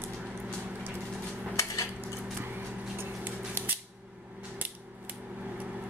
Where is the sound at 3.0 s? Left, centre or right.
Right.